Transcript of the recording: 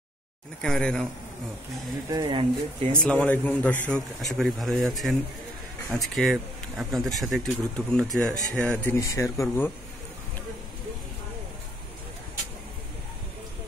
Camera. আসসালামু আলাইকুম দর্শক, আশা করি ভালোই আছেন। আজকে আপনাদের সাথে একটি গুরুত্বপূর্ণ জিনিস শেয়ার করব।